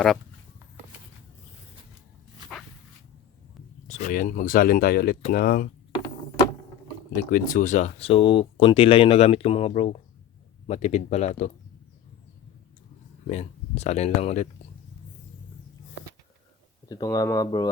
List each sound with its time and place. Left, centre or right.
3.8 s speech: left
7.2 s speech: left
13.2 s speech: left
16.9 s speech: centre